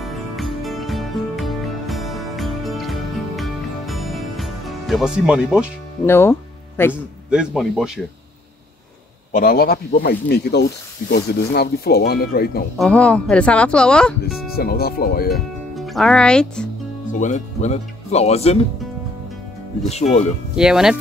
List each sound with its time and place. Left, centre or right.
0.0 s music: centre
6.0 s speech: centre
6.9 s speech: centre
9.3 s speech: left
12.7 s speech: centre
14.5 s speech: left
15.3 s speech: centre
17.1 s speech: left
19.9 s speech: left
20.5 s speech: centre